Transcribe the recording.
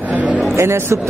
En el